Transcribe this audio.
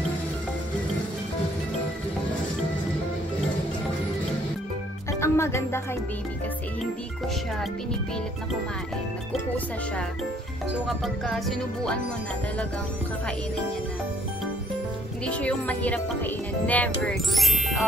At ang maganda kay baby kasi hindi ko siya pinipilit na kumain. Nagkukusa siya. So kapag sinubuan mo na, talagang kakainin niya na. Hindi siya yung mahirap pakainin. Never.